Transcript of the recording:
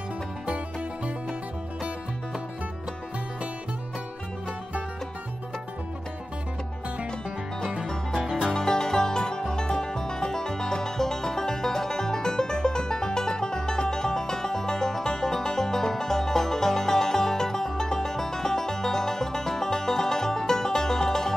(no speech)